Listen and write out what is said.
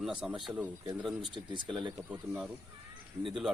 ఉన్న సమస్యలు కేంద్రం దృష్టికి తీసుకెళ్లలేకపోతున్నారు. నిధులు.